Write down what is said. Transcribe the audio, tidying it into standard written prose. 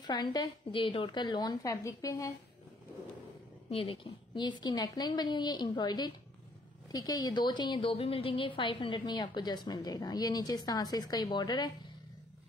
Front है, J dot का lawn fabric पे है। ये देखिए, ये इसकी नेकलाइन बनी हुई है एम्ब्रॉयडर्ड, ठीक है। ये दो चाहिए दो भी मिल जाएंगे, 500 में ही आपको जस्ट मिल जाएगा। ये नीचे इस तरह से इसका ये बॉर्डर है।